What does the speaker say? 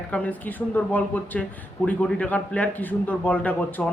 Cummins কি সুন্দর বল করছে, 20 কোটি টাকার প্লেয়ার কি সুন্দর বলটা করছে।